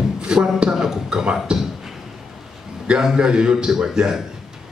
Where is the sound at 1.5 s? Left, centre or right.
Right.